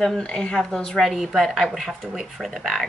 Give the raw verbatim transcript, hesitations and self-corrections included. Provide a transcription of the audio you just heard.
Them and have those ready, but I would have to wait for the bag.